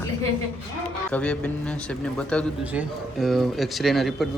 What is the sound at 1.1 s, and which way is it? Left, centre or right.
A man's voice, centre.